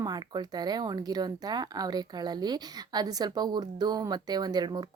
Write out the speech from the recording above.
ಮಾಡ್ಕೊಳ್ತಾರೆ ಒಣಗಿರೋಂಥ ಅವರೆಕಾಳಲ್ಲಿ. ಅದು ಸ್ವಲ್ಪ ಹುರಿದು ಮತ್ತು ಒಂದು 2-3.